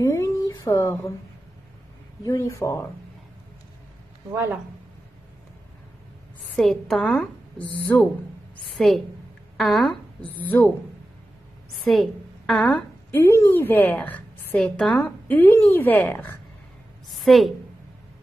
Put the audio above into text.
Uniforme. Uniform. Voilà. C'est un zoo. C'est un zoo. C'est un univers. C'est un univers. C'est.